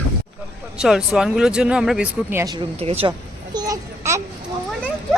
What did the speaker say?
চল, সোয়ানগুলোর জন্য আমরা বিস্কুট নিয়ে আসি রুম থেকে, চল। ঠিক আছে, এক।